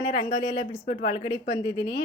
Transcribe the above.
ರಂಗೋಲಿ ಎಲ್ಲ ಬಿಡಿಸ್ಬಿಟ್ಟು ಒಳಗಡೆಗೆ ಬಂದಿದ್ದೀನಿ.